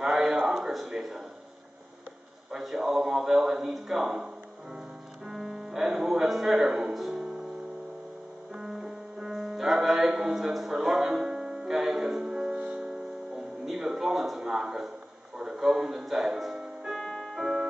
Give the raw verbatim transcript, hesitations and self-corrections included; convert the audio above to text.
Waar je ankers liggen, wat je allemaal wel en niet kan en hoe het verder moet. Daarbij komt het verlangen kijken om nieuwe plannen te maken voor de komende tijd.